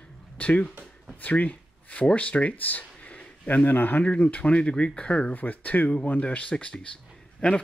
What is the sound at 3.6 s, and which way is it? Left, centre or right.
A man's voice, left.